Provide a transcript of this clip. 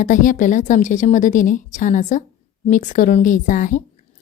आता हे आपल्याला चमच्याच्या मदतीने छान असं मिक्स करून घ्यायचं आहे.